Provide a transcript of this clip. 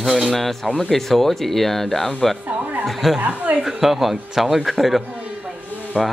Hơn 60 cây số chị đã vượt. 80 chị. Không, khoảng 60 cây rồi. Wow.